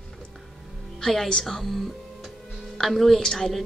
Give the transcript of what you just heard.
Hi guys, I'm really excited.